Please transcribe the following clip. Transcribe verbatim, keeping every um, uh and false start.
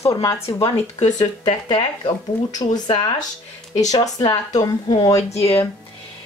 Információ van itt közöttetek, a búcsúzás, és azt látom, hogy